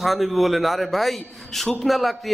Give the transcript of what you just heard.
থানভী বলেন, আরে ভাই, শুকনা লাকড়ি।